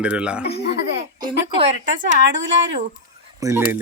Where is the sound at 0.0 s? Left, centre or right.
Centre.